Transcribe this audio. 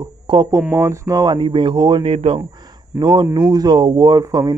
couple months now and he been holding it down. No news or word from him.